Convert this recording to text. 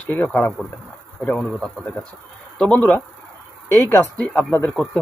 কেউ খারাপ করবেন না, এটা অনুরোধ আপনাদের কাছে। তো বন্ধুরা, এই কাজটি আপনাদের করতে।